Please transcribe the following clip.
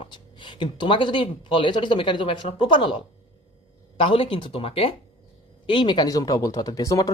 কিন্তু তোমাকে যদি বলে what is the mechanism action of propranolol, তাহলে কিন্তু তোমাকে এই মেকানিজমটাও বলতে হবে, ভেসোমোটর।